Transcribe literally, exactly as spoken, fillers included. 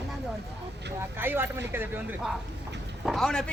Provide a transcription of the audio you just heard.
கை வாட்டமா நிக்காது, இப்படி வந்துரு. அவனை.